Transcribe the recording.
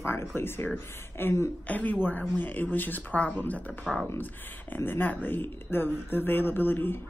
Find a place here. And everywhere I went, it was just problems after problems. And then that the availability.